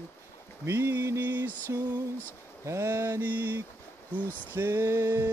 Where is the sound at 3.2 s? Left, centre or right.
Right.